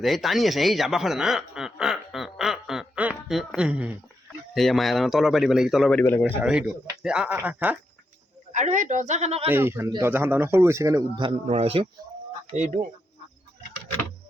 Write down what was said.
এই টানি আছে, এই যাবা খোজা না। সেয়া মায়ে তাৰমানে তলৰ পৰা দিব লাগে, তলৰ পৰা দিব লাগে কৰিছে। আৰু সেইটো এই হা। আৰু সেই দৰ্জাখনৰ কাৰণে। এইখন দৰ্জাখন তাৰমানে সৰু হৈছে কাৰণে উঠবা নোৱাৰা হৈছোঁ এইটো।